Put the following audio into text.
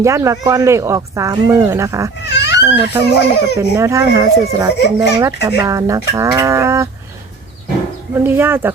ยันว่าก้อนเลขออก3มือนะคะ ทั้งหมดทั้งมวลนี่ก็เป็นแนวทางหาซื้อสลากกินแบ่งรัฐบาลนะคะ วันนี้ย่าจะ